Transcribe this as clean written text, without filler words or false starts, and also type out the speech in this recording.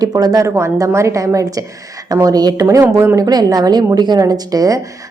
போல் தான் இருக்கும். அந்த மாதிரி டைம் ஆகிடுச்சு. நம்ம ஒரு 8 மணி 9 மணிக்குள்ளே எல்லா வேலையும் முடிக்கணும்னு நினச்சிட்டு.